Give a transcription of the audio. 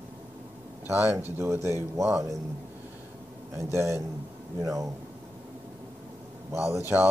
time to do what they want, and then, you know, while the child